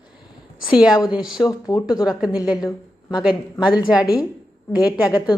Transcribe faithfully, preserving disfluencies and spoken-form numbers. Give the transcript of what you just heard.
Ziauddin, show, പൂട്ട് തുറക്കുന്നില്ലല്ലോ. മകൻ മതിൽ ചാടി ഗേറ്റകത്ത്.